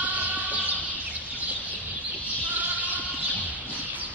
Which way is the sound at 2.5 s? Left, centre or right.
Right.